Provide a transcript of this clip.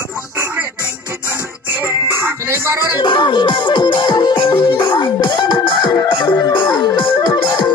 चलो एक बार और।